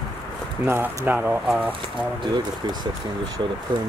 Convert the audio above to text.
Not all of it. Do like a 360 and just show the perimeter.